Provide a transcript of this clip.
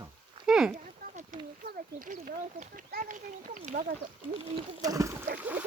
응. 아빠가 종이컵에 개구리 넣어서 또 다른 종이컵을 먹어서 이거.